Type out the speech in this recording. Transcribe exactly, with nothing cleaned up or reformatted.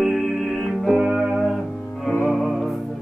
Remember.